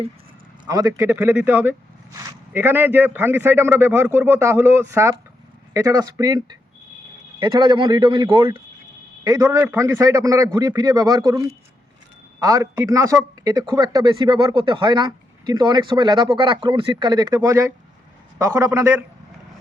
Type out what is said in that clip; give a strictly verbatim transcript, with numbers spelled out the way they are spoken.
আমাদের কেটে ফেলে দিতে হবে। এখানে যে ফাঙ্গিসাইড আমরা ব্যবহার করব তা হলো স্যাপ, এছাড়া স্প্রিন্ট, এছাড়া যেমন রিডোমিল গোল্ড, এই ধরনের ফাঙ্গিসাইড আপনারা ঘুরিয়ে ফিরিয়ে ব্যবহার করুন। আর কীটনাশক এতে খুব একটা বেশি ব্যবহার করতে হয় না, কিন্তু অনেক সময় লেদা পোকার আক্রমণ শীতকালে দেখতে পাওয়া যায়, তখন আপনাদের।